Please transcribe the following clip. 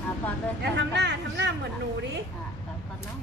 กอดเลย เดี๋ยวทำหน้าเหมือนหนูดิ กอดน้อง